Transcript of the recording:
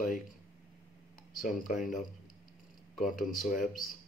Like some kind of cotton swabs.